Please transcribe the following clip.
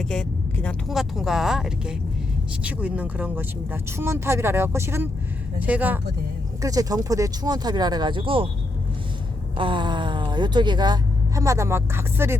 이렇게 그냥 통과 이렇게 시키고 있는 그런 것입니다. 충혼탑이라 그래갖고 실은 제가 경포대. 그렇죠. 경포대 충혼탑이라 그래가지고 아, 요쪽에가 해마다 막 각설이.